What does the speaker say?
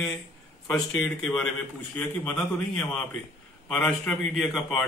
First aid के बारे में पूछ लिया कि मना तो नहीं है वहां पे, महाराष्ट्र भी इंडिया का पार्ट।